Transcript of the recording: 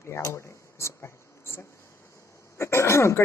आवड आहे कसं पाहिजे तसं.